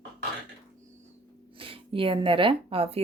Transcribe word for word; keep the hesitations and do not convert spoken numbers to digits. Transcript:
Yiyenlere afiyet.